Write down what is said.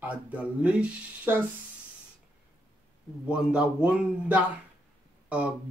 A delicious wonder wonder.